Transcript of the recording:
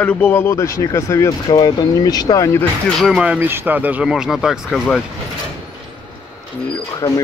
Любого лодочника советского это не мечта, а недостижимая мечта, даже можно так сказать. Ёханы.